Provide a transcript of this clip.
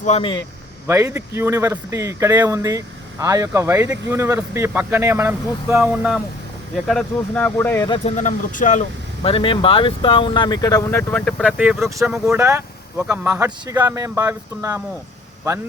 స్వామి Vaidik university ఇక్కడే ఉంది. ఆ యొక్క వైదిక్ యూనివర్సిటీ పక్కనే మనం చూస్తూ ఉన్నాము. ఎక్కడ చూసినా కూడా ఎర్రచందనం వృక్షాలు. మరి మేము భావిస్తూ ఉన్నాం, ఇక్కడ ఉన్నటువంటి ప్రతి వృక్షము కూడా ఒక మహర్షిగా మేము భావిస్తున్నాము.